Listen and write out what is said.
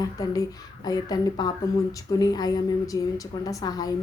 తండ్రి అయ్యా తండ్రి పాపము ఉంచుకుని అయ్యా మేము జీవించకుండా సహాయం.